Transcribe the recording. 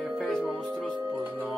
Jefes, monstruos, pues no.